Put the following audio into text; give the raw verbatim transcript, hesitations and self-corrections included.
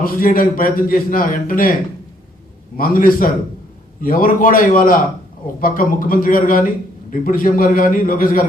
Arrest చేయడానికి ప్రయత్నం చేసినా వెంటనే మందులు ఇస్తారు. ఎవరు కూడా ఇవాళ ఒక పక్క ముఖ్యమంత్రి గారు కానీ, డిప్యూటీ సీఎం గారు కానీ, లోకేష్ గారు.